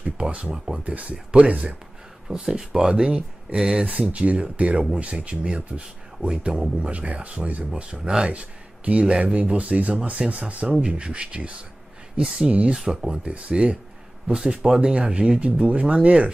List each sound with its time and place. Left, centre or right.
0.0 s speech: right
2.2 s speech: centre
3.5 s speech: centre
4.1 s speech: right
7.7 s speech: right
8.3 s speech: right
12.2 s speech: centre
12.4 s speech: right
14.3 s speech: centre